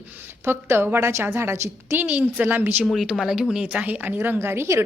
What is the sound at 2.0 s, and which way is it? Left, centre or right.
Speech, right.